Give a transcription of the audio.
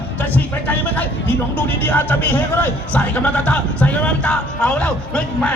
จะฉีกไปไกลไม่ไกลพี่น้องดูดีๆอาจจะมีเฮก็ได้ใส่กันมาตาตาใส่กันมาตาเอาแล้วเฮ้ยแม่